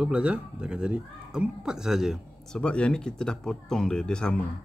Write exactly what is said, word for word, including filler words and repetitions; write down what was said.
Pelajar? Dia akan jadi empat saja. Sebab yang ni kita dah potong dia, dia sama.